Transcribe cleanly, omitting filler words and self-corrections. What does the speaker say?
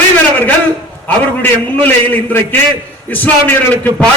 தலைவர் அவர்கள் அவர்களுடைய முன்னிலையில் இன்றைக்கு இஸ்லாமியர்களுக்கு.